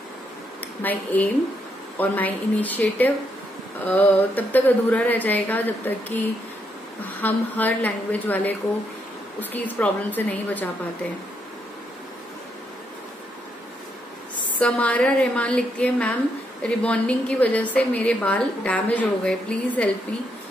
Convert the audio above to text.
My M और my initiative तब तक अधूरा रह जाएगा जब तक कि हम हर लैंग्वेज वाले को उसकी इस प्रॉब्लम से नहीं बचा पाते हैं। समारा रहमान लिखती है, मैम रिबॉन्डिंग की वजह से मेरे बाल डैमेज हो गए, please help me.